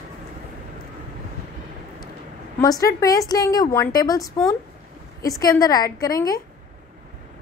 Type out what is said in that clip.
Mustard paste लेंगे 1 tablespoon, इसके अंदर ऐड करेंगे।